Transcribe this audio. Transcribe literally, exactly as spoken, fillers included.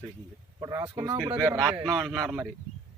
ఇప్పుడు రాసుకున్నా ఇప్పుడు అది మనకి- రాట్నం అంటున్నారు మరి.